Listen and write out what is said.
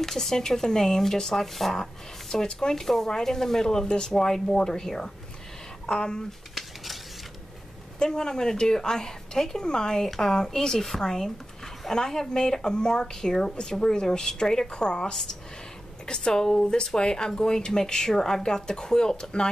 To center the name just like that. So it's going to go right in the middle of this wide border here. Then what I'm going to do, I have taken my EasyFrame and I have made a mark here with the ruler straight across. So this way I'm going to make sure I've got the quilt